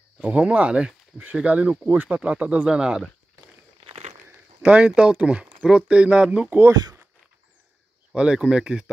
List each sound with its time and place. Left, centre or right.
0.2 s speech: right
2.7 s speech: centre
4.6 s speech: right
6.5 s speech: right
8.1 s speech: centre